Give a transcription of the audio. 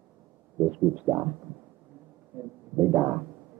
Those groups die. They die.